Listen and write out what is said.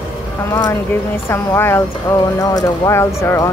Come on, give me some wilds. Oh no, the wilds are on.